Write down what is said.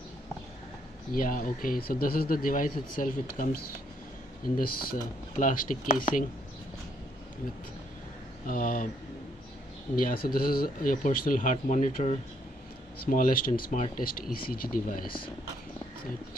Yeah, okay, so this is the device itself. It comes in this plastic casing with yeah, so this is your personal heart monitor, smallest and smartest ECG device. So it